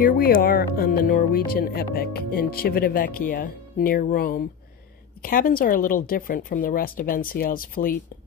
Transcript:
Here we are on the Norwegian Epic in Civitavecchia, near Rome. The cabins are a little different from the rest of NCL's fleet.